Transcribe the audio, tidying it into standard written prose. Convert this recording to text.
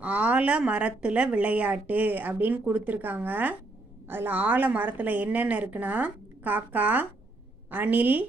ஆலமரத்தில் விளையாட்டு அப்படின்னு கொடுத்துருக்காங்க. அதில் ஆலமரத்தில் என்னென்ன இருக்குன்னா காக்கா, அணில்.